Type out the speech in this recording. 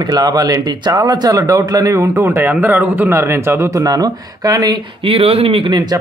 లాభాలు ఏంటి, చాలా చాలా డౌట్లు అనేవి ఉంటూ ఉంటాయి. అందరూ అడుగుతున్నారు, నేను చదువుతున్నాను. కానీ ఈ రోజుని మీకు నేను